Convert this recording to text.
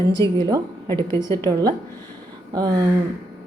5 kilo അടുപ്പിച്ചിട്ടുള്ള.